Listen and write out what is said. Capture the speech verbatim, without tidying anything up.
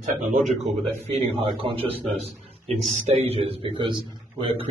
Technological, but they're feeding higher consciousness in stages because we're